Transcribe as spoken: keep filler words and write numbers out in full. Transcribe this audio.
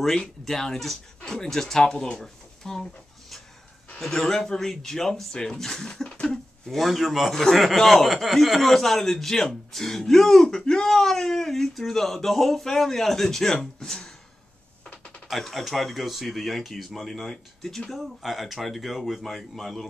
Straight down and just and just toppled over. And the referee jumps in. Warned your mother. No, he threw us out of the gym. You, you're out of here. He threw the, the whole family out of the gym. I, I tried to go see the Yankees Monday night. Did you go? I, I tried to go with my, my little